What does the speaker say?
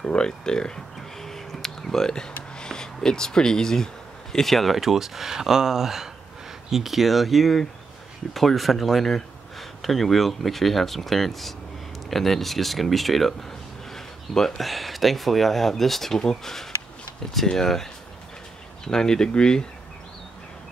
Right there. But it's pretty easy if you have the right tools. You get here, you pull your fender liner, turn your wheel, make sure you have some clearance, and then it's just gonna be straight up. But thankfully I have this tool. It's a 90 degree.